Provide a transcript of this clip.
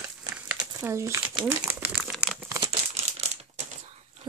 닫아주시고.